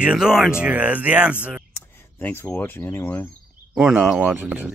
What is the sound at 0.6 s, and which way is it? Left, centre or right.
Speech, right.